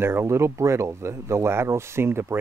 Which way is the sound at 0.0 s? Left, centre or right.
Right.